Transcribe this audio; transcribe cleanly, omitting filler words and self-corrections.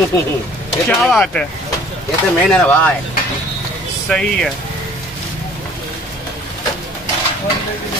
क्या बात है, ये तो मेन है ना भाई। सही है।